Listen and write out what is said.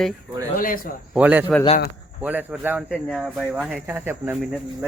ભોલેશ્વર. ભોલેશ્વર જવાનું છે. ત્યાં ભાઈ વાહે છે, પણ અમે.